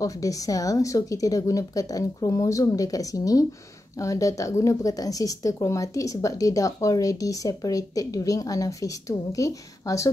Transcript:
Of the cell. So kita dah guna perkataan kromosom dekat sini. Dah tak guna perkataan sister chromatid sebab dia dah already separated during anaphase 2. Okay. So